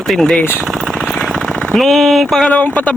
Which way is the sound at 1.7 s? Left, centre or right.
Centre.